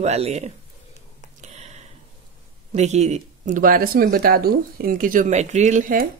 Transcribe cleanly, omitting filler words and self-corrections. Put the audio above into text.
वाले हैं। देखिए दोबारा से मैं बता दूं, इनके जो मटेरियल है।